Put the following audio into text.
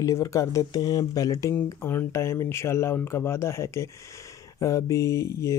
Deliver कर देते हैं। Balloting on time इंशाल्लाह उनका वादा है कि अभी ये।